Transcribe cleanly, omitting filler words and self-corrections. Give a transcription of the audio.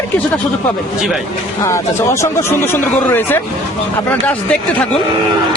কিছুটা সুযোগ পাবেন। জি ভাই। আচ্ছা আচ্ছা, অসংখ্য সুন্দর সুন্দর গরু রয়েছে, আপনারা জাস্ট দেখতে থাকুন।